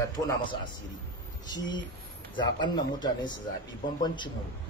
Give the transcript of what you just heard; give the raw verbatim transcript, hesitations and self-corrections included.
Tona masa asiri. Shi zaɓen nan, mutane su zaɓi bambancin mu.